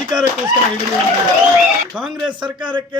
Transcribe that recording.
ಅಧಿಕಾರಕ್ಕೋಸ್ಕರ ಹಿಡಿದು ಕಾಂಗ್ರೆಸ್ ಸರ್ಕಾರಕ್ಕೆ.